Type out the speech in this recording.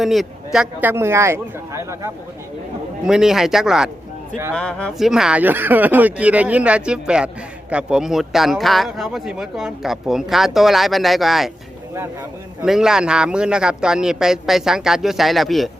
อนี้จักมือไอ้ มือนี้ให้จักหลอด 15ครับ 15อยู่ เมื่อกี้ได้ยินว่า18กับผมหูตันค่า ครับว่าสี่หมื่นก่อน กับผมค่าโตหลายปันไดก็ไอ้ 1,50,000 1,50,000นะครับ ตอนนี้ไปสังกัดอยู่ไสแล้วพี่